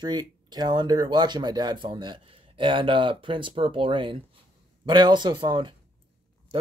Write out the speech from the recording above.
Street calendar. Well, actually, my dad found that. And Prince Purple Rain. But I also found